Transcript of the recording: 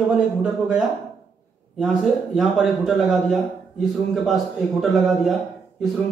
केवल एक हुटर को गया, यहाँ से यहाँ पर एक हुटर लगा दिया, इस रूम के पास एक हुटर लगा दिया, इस रूम।